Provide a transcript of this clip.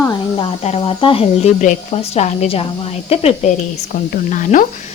And ఆ తర్వాత healthy breakfast రాగి జావా అయితే ప్రిపేర్ చేసుకుంటున్నాను.